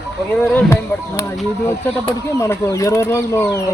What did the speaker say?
ఒక 20 రోజులు టైం పడుతుంది. ఇది వచ్చేటప్పటికి మనకు 20 రోజులు.